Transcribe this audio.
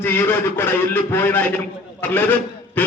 ఈ రోజు కూడా ఇల్లు పోయినా ఏం పర్లేదు.